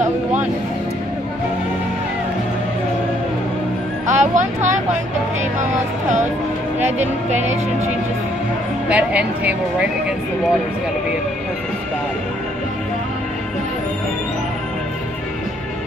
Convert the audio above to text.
We want. I one time wanted to paint Mama's toes and I didn't finish, and she just... That end table right against the water's got to be a perfect spot.